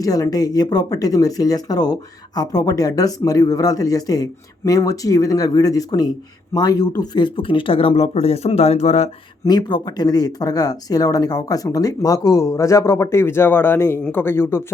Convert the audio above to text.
చేయాలంటే ఏ ప్రాపర్టీ అయితే మీరు సేల్ చేస్తున్నారో ఆ ప్రాపర్టీ అడ్రస్ మరియు వివరాలు తెలియజేస్తే మేము వచ్చి ఈ విధంగా వీడియో తీసుకుని మా యూట్యూబ్, ఫేస్బుక్, ఇన్స్టాగ్రామ్లో అప్లోడ్ చేస్తాం. దాని ద్వారా మీ ప్రాపర్టీ అనేది త్వరగా సేల్ అవ్వడానికి అవకాశం ఉంటుంది. మాకు రజా ప్రాపర్టీ విజయవాడ అని ఇంకొక యూట్యూబ్.